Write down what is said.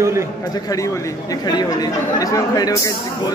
होली। अच्छा खड़ी होली, ये खड़ी होली, इसमें हम खड़े होकर गोल।